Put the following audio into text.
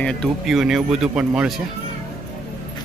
અહીંયા ધૂપિયું ને એવું બધું પણ મળશે.